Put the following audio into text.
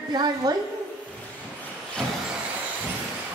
Behind Layton.